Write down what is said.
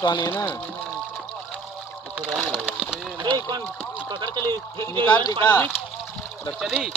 कहानी है ना। अरे कौन पकड़ चली निकाल दी का चली।